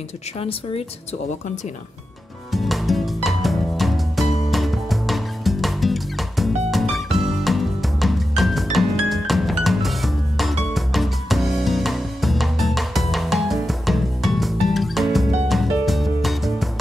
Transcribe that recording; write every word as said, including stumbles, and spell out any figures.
To transfer it to our container.